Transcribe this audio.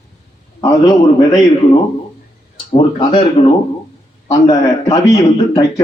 அதுல ஒரு விதை இருக்கணும், ஒரு கதை இருக்கணும், அந்த கவி வந்து தைக்க.